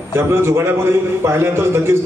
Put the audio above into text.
हे आपल्याला जुगाड्यामध्ये पाहिल्यानंतर नक्कीच.